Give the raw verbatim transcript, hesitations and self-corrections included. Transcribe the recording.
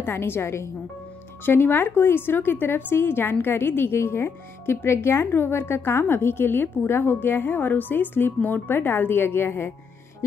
बताने जा रही हूँ। शनिवार को इसरो की तरफ से ये जानकारी दी गई है कि प्रज्ञान रोवर का काम अभी के लिए पूरा हो गया है और उसे स्लीप मोड पर डाल दिया गया है।